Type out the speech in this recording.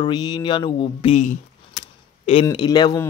Reunion will be in 11.